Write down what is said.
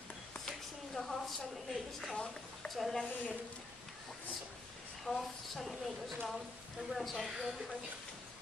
6.5 centimetres tall to 11.5 centimetres long. The whales are 1.